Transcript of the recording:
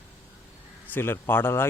சிலர் பாடலாய்.